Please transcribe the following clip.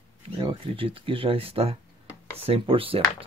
Eu acredito que já está 100%.